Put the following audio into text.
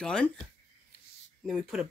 done. And then we put a